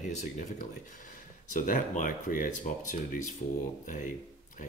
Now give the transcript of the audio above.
Here significantly. So that might create some opportunities for a